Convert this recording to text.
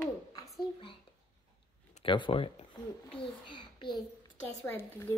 Ooh, I say red. Go for it. Because guess what? Blue.